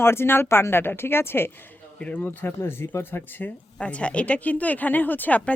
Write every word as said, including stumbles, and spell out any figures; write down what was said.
Original পান্ডাটা, ঠিক আছে? এটার মধ্যে আপনার জিপার থাকছে। আচ্ছা, এটা কিন্তু এখানে হচ্ছে আপনার।